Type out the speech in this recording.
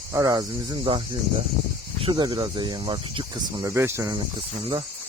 Arazimizin dahilinde. Şurada biraz eğim var küçük kısmında, 5 dönümlük kısmında.